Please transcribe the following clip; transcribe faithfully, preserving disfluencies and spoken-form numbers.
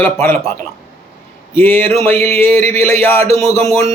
பாடலை பார்க்கலாம். ஏறுமையில் ஏறி விளையாடு முகம்.